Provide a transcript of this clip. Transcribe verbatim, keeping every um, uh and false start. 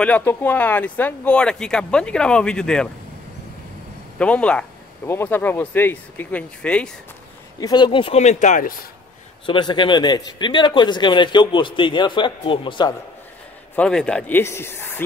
Olha, eu tô com a Nissan agora aqui, acabando de gravar o vídeo dela. Então vamos lá, eu vou mostrar pra vocês o que que a gente fez e fazer alguns comentários sobre essa caminhonete. Primeira coisa dessa caminhonete que eu gostei nela foi a cor, moçada. Fala a verdade, esse